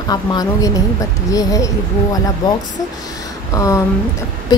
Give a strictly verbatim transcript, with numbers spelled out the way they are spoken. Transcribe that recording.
आप मानोगे नहीं, बट ये है वो वाला बॉक्स।